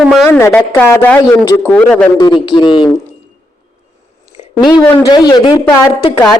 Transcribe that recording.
நடக்காதா என்று கூற வந்திருக்கிறேன். நீ ஒன்றை எதிர்பார்த்து.